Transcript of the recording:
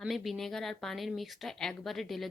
আমি ভিনেগার আর পানির মিক্সটা একবারে ঢেলে।